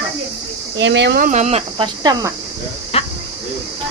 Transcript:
ఏమేమో మా అమ్మ ఫస్ట్ అమ్మ.